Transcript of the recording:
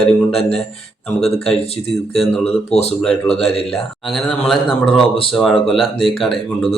കൊണ്ട് തന്നെ നമുക്കത് കഴിച്ച് തീർക്കുക എന്നുള്ളത് പോസിബിൾ ആയിട്ടുള്ള കാര്യമില്ല. അങ്ങനെ നമ്മൾ നമ്മുടെ റോബസ്റ്റ വാഴക്കൊല കടയിൽ കൊണ്ടുവന്ന്.